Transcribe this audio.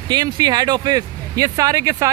KMC head office, ये सारे के सारे।